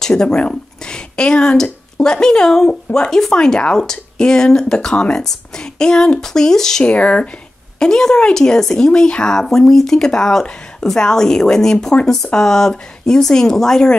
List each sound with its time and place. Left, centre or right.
0.0 s speech: centre
6.8 s speech: left
7.8 s speech: centre